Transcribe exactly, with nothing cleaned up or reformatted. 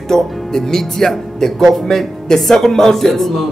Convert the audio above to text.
The media, the government, the seven mountains. Seven.